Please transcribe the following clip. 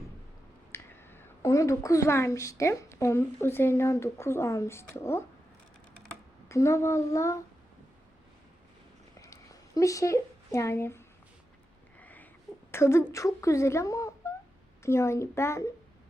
Ona 9 vermiştim. 10 üzerinden 9 almıştı o. Buna valla bir şey yani tadı çok güzel ama yani ben.